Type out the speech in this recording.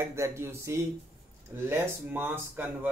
That you see less mass conversion.